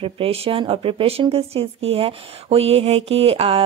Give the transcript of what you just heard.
Preparation. और preparation किस चीज़ की है, वो ये है कि